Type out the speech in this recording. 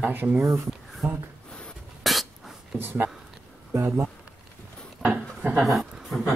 Smash a mirror for luck. Smash bad luck.